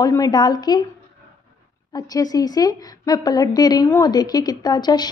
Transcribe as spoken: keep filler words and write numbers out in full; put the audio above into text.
Bowl में डाल के अच्छे से इसे मैं पलट दे रही हूँ और देखिए कितना अच्छा।